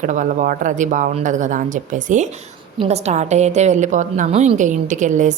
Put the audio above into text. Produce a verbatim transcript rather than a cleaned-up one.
ఇక్కడ వాళ్ళ వాటర్ అది బాగుండదు కదా అని చెప్పేసి ఇంకా స్టార్ట్ అయితే వెళ్ళిపోతున్నాము. ఇంకా ఇంటికి వెళ్ళేసి.